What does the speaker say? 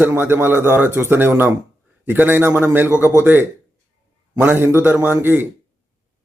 మాధ్యమాల ద్వారా చూస్తూనే ఉన్నాం. ఇకనైనా మనం మేల్కోకపోతే మన హిందూ ధర్మానికి.